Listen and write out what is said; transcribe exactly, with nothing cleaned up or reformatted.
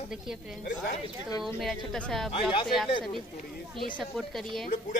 देखिए फ्रेंड्स, तो मेरा छोटा सा ब्लॉग पे आप सभी प्लीज़ सपोर्ट करिए।